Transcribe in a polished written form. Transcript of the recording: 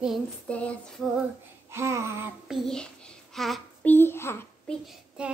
Then stands for happy, happy, happy.